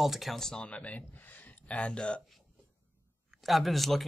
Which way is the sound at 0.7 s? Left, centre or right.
Left.